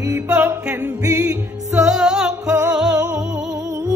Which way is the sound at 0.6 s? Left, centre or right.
Centre.